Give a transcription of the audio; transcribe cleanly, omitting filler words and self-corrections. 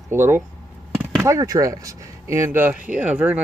Little Tiger Tracks. And yeah, very nice.